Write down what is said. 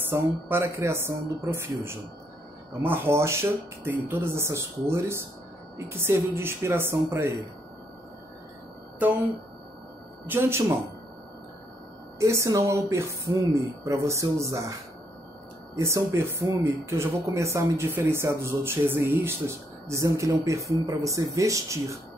Para a criação do Profusion. É uma rocha que tem todas essas cores e que serviu de inspiração para ele. Então, de antemão, esse não é um perfume para você usar. Esse é um perfume que eu já vou começar a me diferenciar dos outros resenhistas, dizendo que ele é um perfume para você vestir.